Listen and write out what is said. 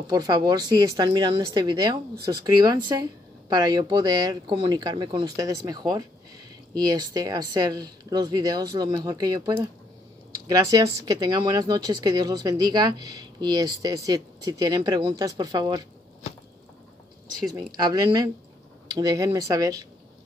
Por favor, si están mirando este video, suscríbanse para yo poder comunicarme con ustedes mejor y hacer los videos lo mejor que yo pueda. Gracias, que tengan buenas noches, que Dios los bendiga. Y si tienen preguntas, por favor, excuse me, háblenme, déjenme saber.